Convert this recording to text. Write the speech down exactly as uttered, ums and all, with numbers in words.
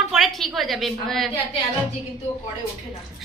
পরে ঠিক হয়ে যাবে। অ্যালার্জি কিন্তু ও করে ওঠে না।